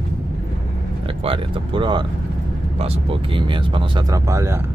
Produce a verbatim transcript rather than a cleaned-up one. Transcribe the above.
É quarenta por hora. Passa um pouquinho menos para não se atrapalhar.